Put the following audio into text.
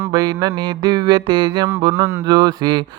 బైన నీ దివ్య తేజంబునుంజూసి.